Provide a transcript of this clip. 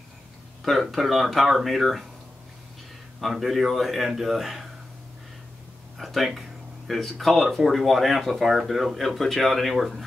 Put it on a power meter on a video, and I think it's call it a 40-watt amplifier, but it'll put you out anywhere from